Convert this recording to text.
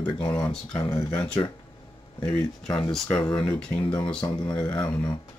They're going on some kind of adventure. Maybe trying to discover a new kingdom or something like that. I don't know.